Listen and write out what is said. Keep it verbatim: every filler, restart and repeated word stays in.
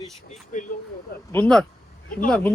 Hiç belli olmuyor. Bunlar. Şunlar bunlar.